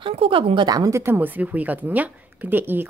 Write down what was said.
한 코가 뭔가 남은 듯한 모습이 보이거든요. 근데